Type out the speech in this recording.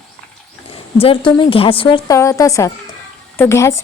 जर तुम्ही गॅसवर तळत असाल तर गॅस.